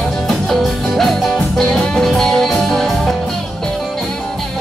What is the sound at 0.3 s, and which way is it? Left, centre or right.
Music, centre.